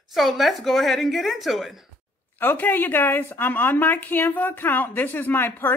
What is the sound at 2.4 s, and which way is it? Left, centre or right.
A woman's voice, left.